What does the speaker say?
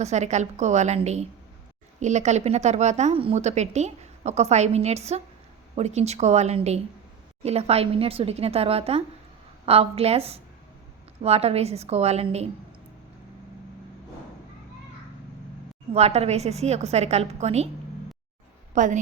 ఒకసారి కలుపుకోవాలండి. ఇలా కలిపిన తర్వాత మూత పెట్టి ఒక 5 మినిట్స్ ఉడికించుకోవాలండి. ఇలా 5 మినిట్స్ ఉడికిన తర్వాత half glass water వేసేసుకోవాలండి. వాటర్ వేసేసి ఒకసారి కలుపుకొని 10